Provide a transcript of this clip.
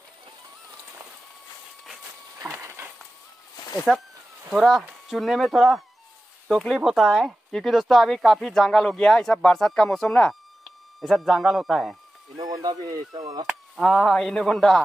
ये सब थोड़ा चुनने में थोड़ा तकलीफ होता है, क्योंकि दोस्तों अभी काफ़ी जंगल हो गया है, ये सब बरसात का मौसम ना, ये सब जंगल होता है। इनोगोंडा भी है ऐसा वाला। हाँ, इनोगोंडा।